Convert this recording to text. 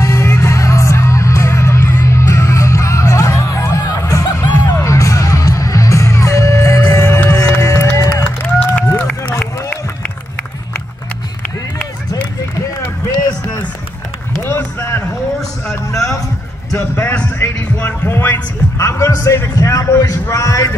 We're gonna look. He was taking care of business. Was that horse enough to best 81 points? I'm going to say the Cowboys ride.